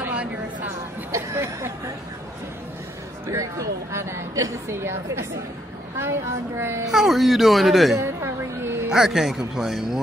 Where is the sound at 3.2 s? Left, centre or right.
Right.